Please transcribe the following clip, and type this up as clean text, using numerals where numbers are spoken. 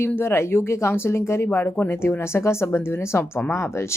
Team દ્વારા યોગ્ય counselling કરી બાળકોને તેઓના સગા સંબંધીઓને સોંપવામાં આવેલ છે.